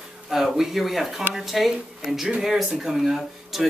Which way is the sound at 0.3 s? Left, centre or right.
Centre.